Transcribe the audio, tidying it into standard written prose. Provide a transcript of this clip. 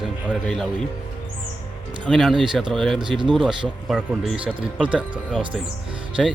അവരെ കയ്യിലാവുകയും അങ്ങനെയാണ് ഈ ക്ഷേത്രം ഏകദേശം 200 വർഷം പഴക്കമുണ്ട് ഈ ക്ഷേത്രം ഇപ്പോഴത്തെ അവസ്ഥയിൽ. പക്ഷേ.